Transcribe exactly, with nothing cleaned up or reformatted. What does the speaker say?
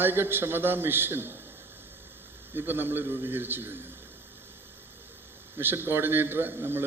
കായികക്ഷമതാ mission ഇപ്പം നമ്മൾ രൂപീകരിച്ചു കഴിഞ്ഞു. മിഷൻ കോർഡിനേറ്ററെ നമ്മൾ.